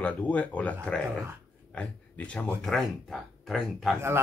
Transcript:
La 2 o la 3, diciamo 30 anni.